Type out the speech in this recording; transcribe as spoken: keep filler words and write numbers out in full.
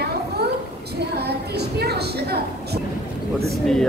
What is the